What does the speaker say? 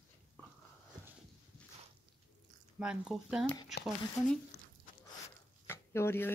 من گفتم چیکار می‌کنیم؟ یه بار.